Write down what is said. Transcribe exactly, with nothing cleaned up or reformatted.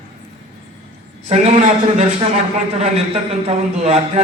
ಸಂಗಮನಾಥನ ದರ್ಶನ ಮಾಡ್ಕೊಳ್ತಾರ. ಅಲ್ಲಿ ಇರ್ತಕ್ಕಂಥ ಒಂದು ಆಧ್ಯಾತ್ಮಿಕ.